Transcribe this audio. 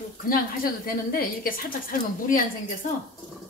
그냥 하셔도 되는데 이렇게 살짝 삶으면 물이 안 생겨서.